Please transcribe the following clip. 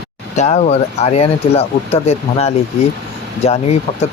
त्यावर आर्याने तिला उत्तर देत म्हणाली की जान्हवी फक्त.